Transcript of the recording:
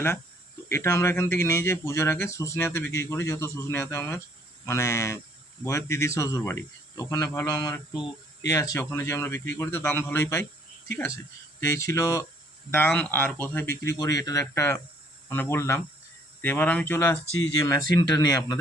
তো এটা আমরা এখান থেকে নিয়ে যাই পুজোর আগে শুশুনিয়াতে বিক্রি করি, যেহেতু শুশুনিয়াতে আমার মানে বউয়ের দিদি শ্বশুর বাড়ি, তো ওখানে ভালো আমার একটু এ আছে, ওখানে যে আমরা বিক্রি করি তো দাম ভালোই পাই, ঠিক আছে। তো এই ছিল দাম আর কোথায় বিক্রি করি এটার একটা মানে বললাম। তো এবার আমি চলে আসছি যে মেশিনটা নিয়ে আপনাদের।